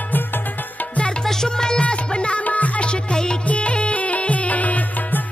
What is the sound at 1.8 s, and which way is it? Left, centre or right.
Music, left.